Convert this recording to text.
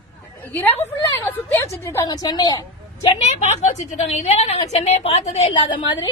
இரவு ஃபுல்லா எங்களை சுத்தி வச்சுட்டு இருக்காங்க. சென்னையை பார்க்க வச்சுட்டு இருக்காங்க. இதெல்லாம் நாங்க சென்னையை பார்த்ததே இல்லாத மாதிரி.